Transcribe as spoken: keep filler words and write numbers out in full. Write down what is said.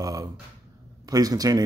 Uh, please continue.